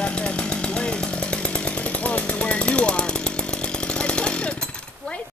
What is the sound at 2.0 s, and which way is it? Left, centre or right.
Jackhammer, left.